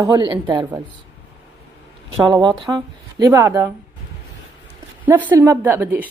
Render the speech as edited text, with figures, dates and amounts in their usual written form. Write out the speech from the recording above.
هول ال intervals. ان شاء الله واضحة. اللي بعدها نفس المبدأ بدي.